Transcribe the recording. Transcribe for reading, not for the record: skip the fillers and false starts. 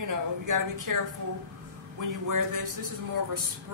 You know, you gotta be careful when you wear this. This is more of a spray.